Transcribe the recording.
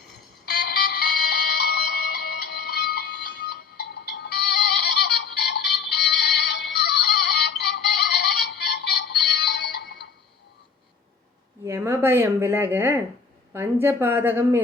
யமபயம் விலக பஞ்சபாதகம்.